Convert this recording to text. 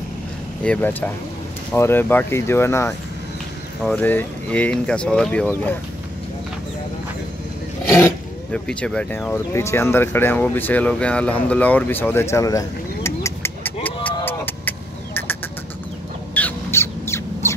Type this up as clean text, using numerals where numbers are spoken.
ये बैठा है। और बाकी जो है ना, और ये इनका सौदा भी हो गया जो पीछे बैठे हैं और पीछे अंदर खड़े हैं वो भी सेल हो गए हैं अल्हम्दुलिल्लाह। और भी सौदे चल रहे हैं।